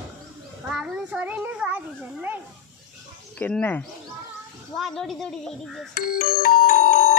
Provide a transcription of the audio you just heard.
अगली छोरी नहीं तो आज नहीं। किन्ने? वाह, दौड़ी दौड़ी दे रही है।